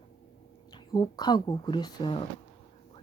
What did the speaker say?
욕하고 그랬어요.